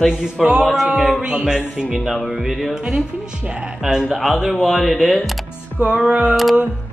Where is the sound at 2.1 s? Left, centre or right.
Centre.